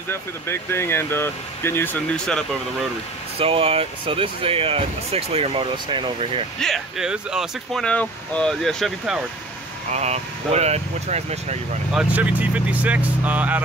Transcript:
Definitely the big thing, and getting used to the new setup over the rotary. So this is a 6-liter motor. Let's stand over here. Yeah, this is 6.0. Yeah, Chevy powered. What transmission are you running? Chevy T56 out